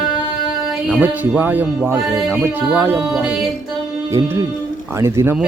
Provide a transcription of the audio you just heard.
நமச்சிவாயம் வாழ்க, நமச்சிவாயம் வாழ்க என்று அனுதினமும்.